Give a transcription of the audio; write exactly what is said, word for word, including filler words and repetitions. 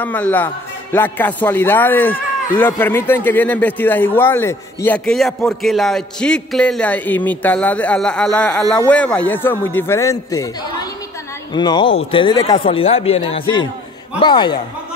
La, las casualidades lo permiten que vienen vestidas iguales y aquellas porque la chicle le imita a la, a la, a la, a la hueva, y eso es muy diferente. No limita a nadie. No, ustedes de casualidad vienen así. Vaya.